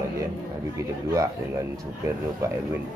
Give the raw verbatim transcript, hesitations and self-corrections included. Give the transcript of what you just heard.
Aja, habis kita berdua dengan supir tu Pak Erwin.